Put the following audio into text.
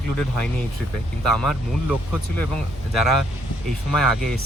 Included হয়নি এই ট্রিপে, কিন্তু আমার মূল লক্ষ্য ছিল এবং যারা এই সময় আগে।